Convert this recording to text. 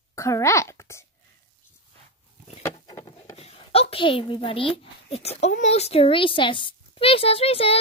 Correct. Okay, everybody, it's almost a recess. Recess, recess.